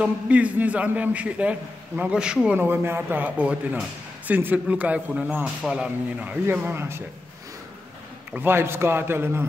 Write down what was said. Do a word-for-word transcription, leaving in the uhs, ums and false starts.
Some business and them shit there. I'm gonna show you what me I talk about, you know. Since it look like you not follow me, you know. You hear me I say? Vybz Kartel, you know.